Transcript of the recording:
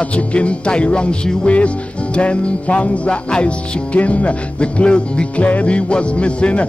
Chicken tie round she waist, 10 pounds of ice chicken. The clerk declared he was missing.